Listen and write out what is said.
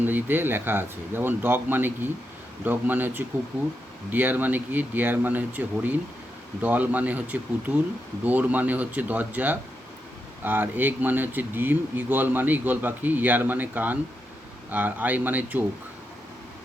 ইংরেজিতে লেখা আছে। যেমন ডগ মানে কি? ডগ মানে হচ্ছে কুকুর। ডিয়ার মানে কি? ডিয়ার মানে হচ্ছে হরিণ। ডল মানে হচ্ছে পুতুল। ডোর মানে হচ্ছে দরজা। আর এগ মানে হচ্ছে ডিম। ইগল মানে ইগল পাখি। ইয়ার মানে কান। আর আই মানে চোখ।